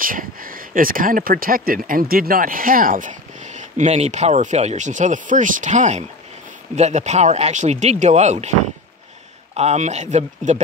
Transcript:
Is kind of protected and did not have many power failures. And so the first time that the power actually did go out, the